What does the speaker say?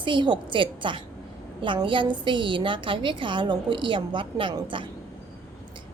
2467จ้ะ หลังยันสี่นะคะพี่ขาหลวงปู่เอี่ยมวัดหนังจ้ะ